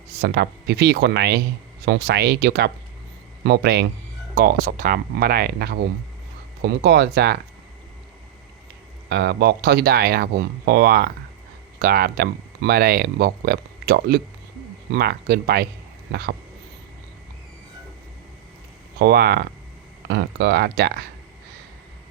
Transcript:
สำหรับพี่ๆคนไหนสงสัยเกี่ยวกับ หม้อแปลงก็สอบถามมาได้นะครับผม ผมก็จะ บอกเท่าที่ได้นะครับผม เพราะว่า ก็อาจจะไม่ได้บอกแบบเจาะลึก มากเกินไปนะครับ เพราะว่า ก็อาจจะ